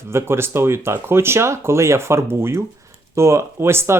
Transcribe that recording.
Використовую так. Хоча, коли я фарбую, то ось так.